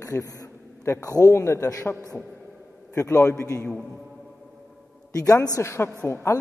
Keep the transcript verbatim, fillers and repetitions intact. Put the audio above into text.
Begriff der Krone der Schöpfung für gläubige Juden. Die ganze Schöpfung, alle